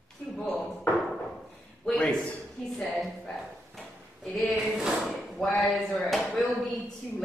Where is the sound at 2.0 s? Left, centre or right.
Centre.